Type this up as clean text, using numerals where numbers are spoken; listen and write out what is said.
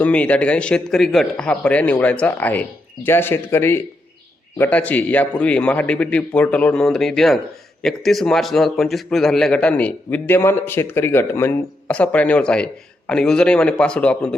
तुम्ही त्या ठिकाणी शेतकरी गट हा पर्याय निवडायचा आहे. ज्या शेतकरी गटाची यापूर्वी महाडीबीटी पोर्टलवर नोंदणी दिनांक 31 मार्च 2025 पूर्वी झालेल्या गटांनी विद्यमान शेतकरी गट असा पर्याय निवडायचा आहे आणि युजर नेम आणि पासवर्ड वापरून.